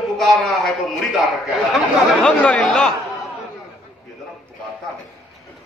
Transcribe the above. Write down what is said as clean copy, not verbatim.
पुकार रहा है तो मुरीद आकर कह रहा है अल्हम्दुलिल्लाह। ये जरा पुकारता है।